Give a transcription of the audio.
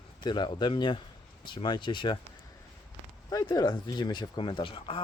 Tyle ode mnie. Trzymajcie się. No i tyle. Widzimy się w komentarzach.